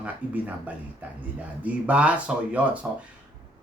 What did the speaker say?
Ibinabalita nila, 'di ba? So, yon. So,